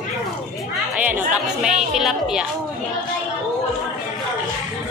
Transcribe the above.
Ayan, oh, tapos may tilapia.